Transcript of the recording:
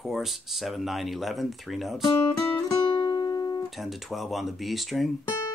Course, 7, 9, 11, 3 notes. 10 to 12 on the B string.